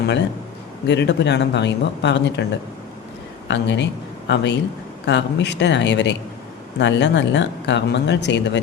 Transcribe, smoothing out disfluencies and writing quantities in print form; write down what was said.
നമ്മൾ ഗരുഡപുരാണം പറയുമ്പോൾ പറഞ്ഞിട്ടുണ്ട്. അങ്ങനെ അവയിൽ കർമ്മിഷ്ഠരായവരെ, നല്ല നല്ല കർമ്മങ്ങൾ ചെയ്തവരെ.